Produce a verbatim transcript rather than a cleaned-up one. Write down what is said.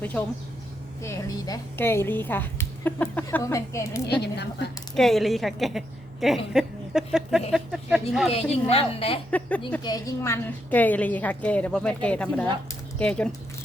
ผู้ชม เกลีเด้ แก่อีหลีค่ะ โอ้แม่นเกมันเองน้ำปะ แก่อีหลีค่ะ แก่แก่ ยิ่งเกยิ่งมันเด้ยิ่งเกยิ่งมัน แก่อีหลีค่ะแก่แต่ว่าเป็นแก่ธรรมดาแก่จน